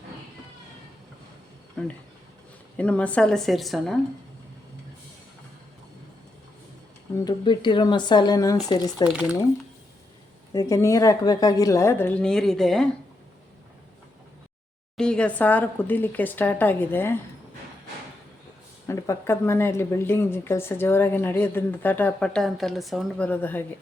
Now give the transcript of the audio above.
ನೋಡಿ, ಇನ್ನು ಮಸಾಲೆ ಸೇರಿಸೋಣ. ರುಬ್ಬಿಟ್ಟಿರೋ ಮಸಾಲೆ ನಾನು ಸೇರಿಸ್ತಾ ಇದ್ದೀನಿ. ಇದಕ್ಕೆ ನೀರು ಹಾಕಬೇಕಾಗಿಲ್ಲ, ಅದರಲ್ಲಿ ನೀರಿದೆ. ಈಗ ಸಾರು ಕುದೀಲಿಕ್ಕೆ ಸ್ಟಾರ್ಟ್ ಆಗಿದೆ. ನೋಡಿ, ಪಕ್ಕದ ಮನೆಯಲ್ಲಿ ಬಿಲ್ಡಿಂಗ್ ಕೆಲಸ ಜೋರಾಗಿ ನಡೆಯೋದ್ರಿಂದ ತಟ ಪಟ ಅಂತೆಲ್ಲ ಸೌಂಡ್ ಬರೋದು ಹಾಗೆ.